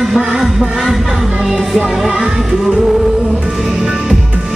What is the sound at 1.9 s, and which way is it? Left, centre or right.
Music, centre.